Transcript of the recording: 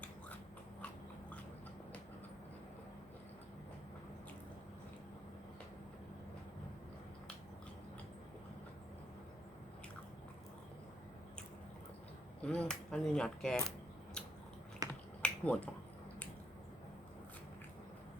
อันนี้ยอดแก่ หมด